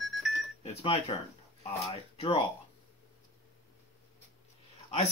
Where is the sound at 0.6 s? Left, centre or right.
Centre.